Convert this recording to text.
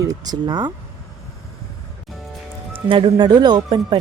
வச்சிடலாம். நடுவில் ஓப்பன்.